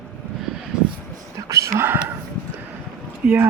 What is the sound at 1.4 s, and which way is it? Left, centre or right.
Whispering, right.